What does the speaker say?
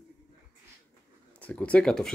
Cyku, cyka, to wszystko.